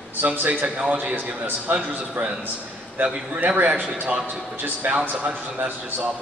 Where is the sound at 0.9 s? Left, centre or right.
Right.